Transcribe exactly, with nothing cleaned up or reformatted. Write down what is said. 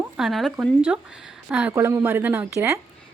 அதனால் கொஞ்சம் குழம்பு மாதிரி தான் நான் வைக்கிறேன்.